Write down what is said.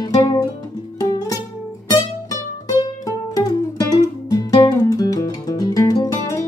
(no speech)